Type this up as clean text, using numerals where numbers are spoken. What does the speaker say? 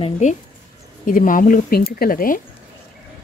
అండి. ఇది మామూలుగా పింక్ కలరే.